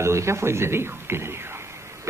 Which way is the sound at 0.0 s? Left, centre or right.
Right.